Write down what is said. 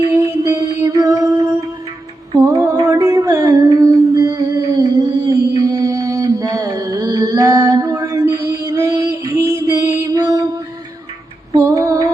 தெய்வம் ஓடி வந்து நல்லருள் நிறை தெய்வம்.